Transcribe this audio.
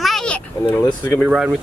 Right here. And then Alyssa's going to be riding with